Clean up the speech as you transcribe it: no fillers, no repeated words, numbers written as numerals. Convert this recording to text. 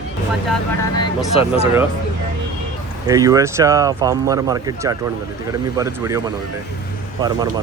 मस्त आहे ना सगळं. हे USच्या फार्मर मार्केटची आठवण झाली. तिकडे मी बरेच व्हिडिओ बनवलेले फार्मर.